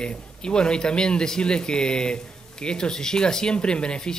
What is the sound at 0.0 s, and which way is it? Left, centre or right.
Speech, centre.